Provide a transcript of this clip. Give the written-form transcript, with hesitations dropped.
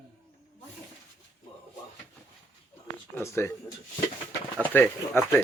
আস্তে আস্তে আস্তে।